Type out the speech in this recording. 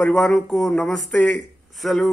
परिवारों को नमस्ते, सैल्यूट।